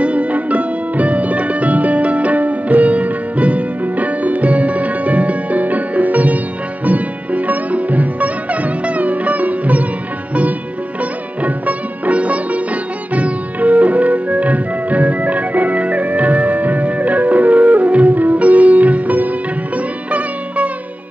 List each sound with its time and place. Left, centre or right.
0.0 s music: right
11.4 s music: right
20.1 s sitar: right